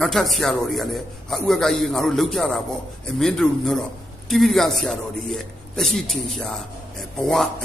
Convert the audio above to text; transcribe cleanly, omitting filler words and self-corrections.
နောက်ထပ်ဆရာတော်တွေကလည်း ဟာ ဥက္ကကြီး ငါတို့လောက်ကြတာပေါ့။ မင်းတို့မျိုးတော့ တိပိဋကဆရာတော်တွေရဲ့ သက်ရှိထင်ရှားဘဝ။